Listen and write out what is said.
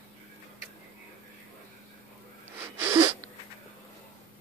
(no speech)